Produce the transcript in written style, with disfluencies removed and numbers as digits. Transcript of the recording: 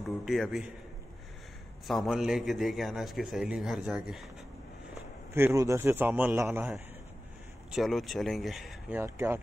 Duty अभी सामान लेके दे के आना इसकी सहेली घर जाके, फिर उधर से सामान लाना है। चलो चलेंगे यार, क्या।